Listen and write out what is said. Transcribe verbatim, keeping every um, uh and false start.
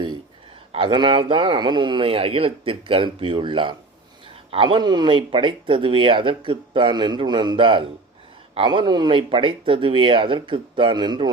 அதனால்தான் அவன் உன்னை அகிலத்திற்கு அனுப்பியுள்ளான். அவன் உன்னை படைத்ததுவே அதற்குத்தான் என்று உணர்ந்தால், அவன் உன்னை படைத்ததுவே அதற்குத்தான் என்று.